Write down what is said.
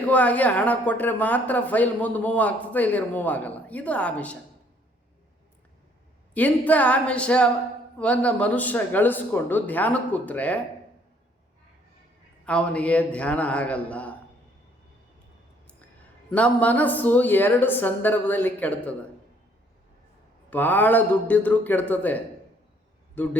ಹಣ ಕೊಟ್ಟರೆ ಮಾತ್ರ ಫೈಲ್ ಮುಂದೆ ಮೂವ್ ಆಗ್ತದೆ, ಇಲ್ಲಿ ಮೂವ್ ಆಗಲ್ಲ. ಇದು ಆಮಿಷ. ಇಂಥ ಆಮಿಷವನ್ನು ಮನುಷ್ಯ ಗಳಿಸ್ಕೊಂಡು ಧ್ಯಾನಕ್ಕೆ ಕೂತ್ರೆ ಅವನಿಗೆ ಧ್ಯಾನ ಆಗಲ್ಲ. ನಮ್ಮ ಮನಸ್ಸು ಎರಡು ಸಂದರ್ಭದಲ್ಲಿ ಕೆಡ್ತದೆ. ಭಾಳ ದುಡ್ಡಿದ್ರೂ ಕೆಡ್ತದೆ, ದುಡ್ಡು.